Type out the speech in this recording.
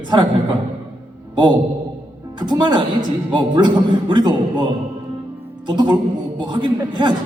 살아갈 거야. 뭐 그뿐만 아니지. 뭐 물론 우리도 뭐 돈도 벌고 뭐 하긴 해야지.